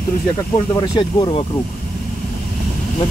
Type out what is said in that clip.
Друзья, как можно вращать горы вокруг.